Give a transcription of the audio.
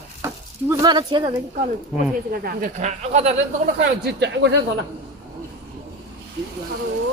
不是把那车子那搞的，我车这个噻。你看，我在那弄了还就转过身算了。